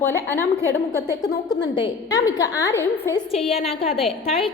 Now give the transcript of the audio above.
പോലെ അനാമികയുടെ മുഖത്തേക്ക് നോക്കുന്നുണ്ട്. അനാമിക ആരെയും ഫേസ് ചെയ്യാനാകാതെ താഴെ.